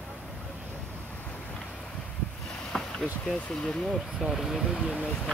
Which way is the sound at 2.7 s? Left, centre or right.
Centre.